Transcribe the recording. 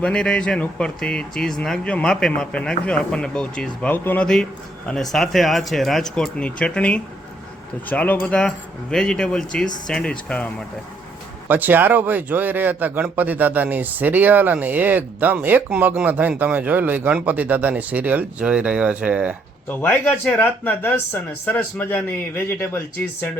બની રહી છે અને ઉપરથી ચીઝ નાખજો, માપે માપે નાખજો, આપણને બહુ ચીઝ ભાવતું નથી. અને સાથે આ છે રાજકોટની ચટણી. તો ચાલો બધા vegetable cheese sandwich ખાવા માટે. પછી આરવભાઈ જોઈ રહ્યા હતા ગણપતિ દાદાની સિરિયલ અને એકદમ એક મગ્ન થઈને તમે જોઈ લો, એ ગણપતિ દાદાની સિરિયલ જોઈ રહ્યો છે. તો વાગ્યા છે રાતના 10 અને સરસ મજાની vegetable cheese sandwich.